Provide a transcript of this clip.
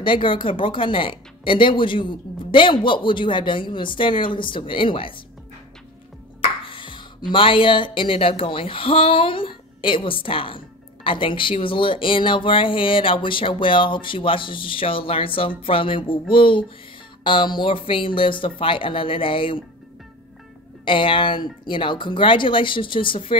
That girl could have broke her neck. And then what would you have done? You would have standing there looking stupid. Anyways, Maya ended up going home. It was time. I think she was a little in over her head. I wish her well. Hope she watches the show, learns something from it. Woo woo. Morphine lives to fight another day. And, you know, congratulations to Sapphira.